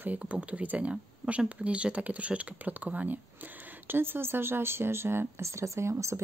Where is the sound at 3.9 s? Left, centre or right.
Right.